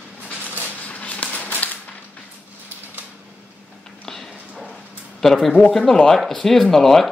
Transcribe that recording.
But if we walk in the light, as he is in the light,